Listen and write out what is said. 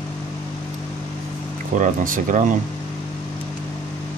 Аккуратно с экраном.